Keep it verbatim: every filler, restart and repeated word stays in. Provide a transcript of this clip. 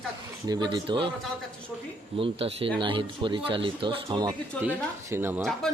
নিবেদিত মুনতাসির নাহিদ পরিচালিত সমাপ্তি সিনেমা।